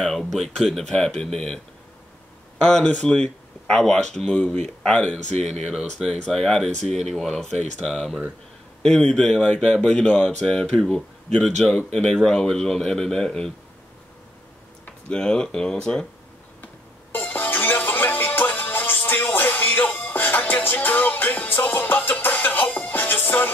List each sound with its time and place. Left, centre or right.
0.0 s speech: centre
2.6 s speech: centre
5.5 s speech: centre
8.8 s speech: centre
14.9 s speech: centre
16.6 s music: left